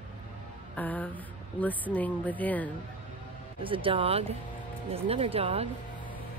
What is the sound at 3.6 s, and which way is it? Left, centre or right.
Speech, centre.